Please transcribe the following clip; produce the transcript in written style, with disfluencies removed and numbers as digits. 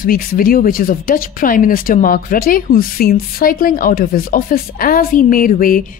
Week's video, which is of Dutch Prime Minister Mark Rutte, who's seen cycling out of his office as he made way